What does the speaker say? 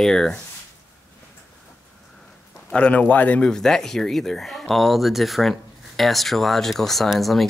Air. I don't know why they moved that here either. All the different astrological signs. Let me